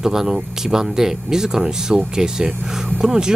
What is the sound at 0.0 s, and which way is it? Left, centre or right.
Speech, centre.